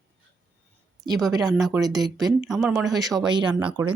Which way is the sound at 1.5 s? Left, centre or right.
Centre.